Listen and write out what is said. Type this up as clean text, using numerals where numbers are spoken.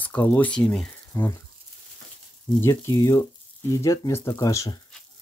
С колосьями. Вон. Детки ее едят вместо каши.